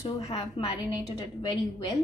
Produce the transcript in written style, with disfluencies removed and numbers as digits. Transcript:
To have marinated it very well.